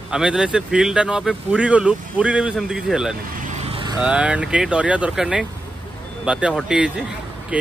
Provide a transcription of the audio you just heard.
ଆମେ ଯେତେବେଳେ ସେ ଫିଲ୍ଟା ନେବା ପାଇଁ ପୁରୀ ଗଲୁ, ପୁରୀରେ ବି ସେମିତି କିଛି ହେଲାନି। ଆଣ୍ଡ କେହି ଡରିବା ଦରକାର ନାହିଁ, ବାତ୍ୟା ହଟି ଯାଇଛି।